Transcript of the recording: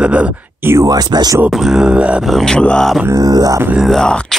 You are special.